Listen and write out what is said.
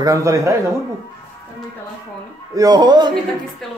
Jak nám to tady hraješ za hudbu? To je můj telefon. Jo. Je taky stylu.